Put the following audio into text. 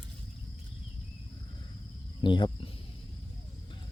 นี่ครับ